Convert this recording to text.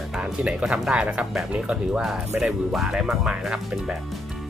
ร้านที่ไหนก็ทำได้นะครับ แบบนี้ก็ถือว่าไม่ได้หวือหวาอะไรมากมายนะครับ เป็นแบบ